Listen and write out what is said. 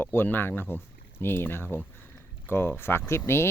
อ้วนมากนะผมนี่นะครับผม ก็ฝากคลิปนี้